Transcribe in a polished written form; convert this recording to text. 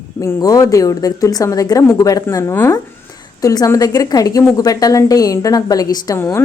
ఇంగో దేవుడి దగ్గర తులసమ్మ దగ్గర ముగ్గు పెడుతున్నాను. తులసమ్మ దగ్గర కడిగి ముగ్గు పెట్టాలంటే ఏంటో నాకు భలే ఇష్టము.